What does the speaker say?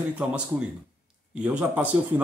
Genital masculino. E eu já passei o final.